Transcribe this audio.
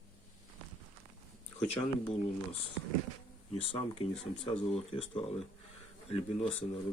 Хоча не було у нас ні самки, ні самця золотистого, але альбіноси народилися.